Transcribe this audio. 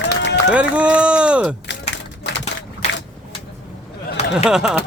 Very good.